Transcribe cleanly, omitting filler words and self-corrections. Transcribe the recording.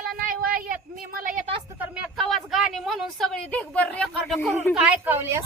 मला नाही वय येत. मला येत असतं तर मी कवाच गाणी म्हणून सगळी ढीगभर रेकॉर्ड करून काय ऐकवली.